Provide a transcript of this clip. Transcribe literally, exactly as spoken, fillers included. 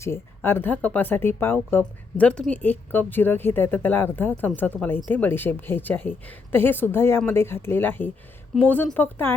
अर्धा कपासाठी पाव कप, जर तुम्ही एक कप जिरं घेताय तर त्याला अर्धा चमचा तुम्हाला इथे बडीशेप घ्यायची आहे. तर हे सुद्धा यामध्ये घातलेलं आहे. मोजून फक्त.